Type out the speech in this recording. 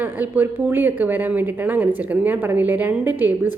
അല്പം ഒരു പുളിയൊക്കെ വരാൻ വേണ്ടിയിട്ടാണ് അങ്ങനെ ചേർക്കുന്നത്. ഞാൻ പറഞ്ഞില്ലേ 2 ടേബിൾ